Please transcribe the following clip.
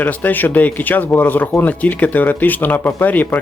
Через те, що деякий час була розрахована тільки теоретично на папері і